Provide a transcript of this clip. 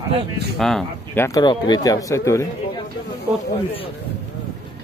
Ha, yaqinroq qilib aytyapsiz, aytavering. 33.